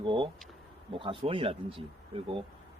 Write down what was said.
그리고 뭐 과수원이라든지 그리고.